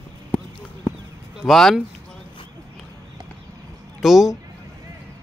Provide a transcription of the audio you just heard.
1 2।